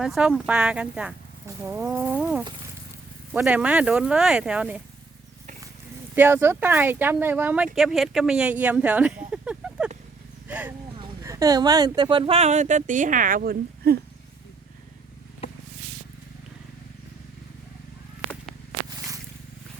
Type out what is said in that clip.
มาส้มปลากันจ้ะ โอ้โห บ่ได้มาโดนเลยแถวนี้ เดี๋ยวสุดท้ายจำได้ว่ามาเก็บเห็ดกับแม่ยายเอี่ยมแถวนี้ เออมาตั้งแต่เพิ่นพามาตั้งแต่ตี 5 พุ่น